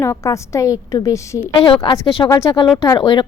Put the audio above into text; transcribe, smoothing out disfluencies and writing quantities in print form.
কাজটা একটু বেশি। যাই হোক, আজকে সকাল সকাল ওঠার ওই।